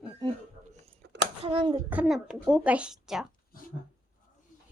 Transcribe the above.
상황극 하나 보고 가시죠.